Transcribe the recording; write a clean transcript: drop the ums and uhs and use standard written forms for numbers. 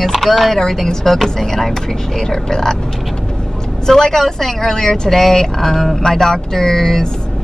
Is good, everything is focusing, and I appreciate her for that. So like I was saying earlier today, my doctors